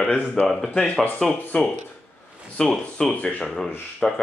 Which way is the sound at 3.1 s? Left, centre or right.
Left.